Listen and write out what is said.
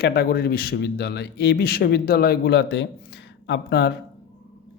ক্যাটাগরির বিশ্ববিদ্যালয়। এই বিশ্ববিদ্যালয়গুলোতে আপনার।